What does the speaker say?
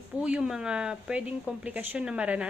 Po yung mga pwedeng komplikasyon na maranasan.